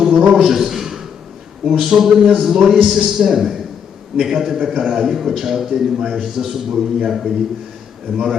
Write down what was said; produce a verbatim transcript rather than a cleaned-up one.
Ворожості, уособлення злої системи, яка тебе карає, хоча ти не маєш за собою ніякої моральної.